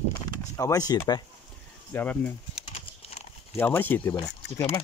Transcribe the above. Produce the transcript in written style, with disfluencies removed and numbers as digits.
เอามาฉีดไป เดี๋ยวแป๊บนึง เดี๋ยวเอามาฉีดติบ่เนี่ย เดี๋ยวมา